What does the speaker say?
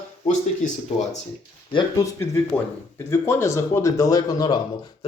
Ось такі ситуації. Як тут з підвіконням. Підвіконня заходить далеко на раму.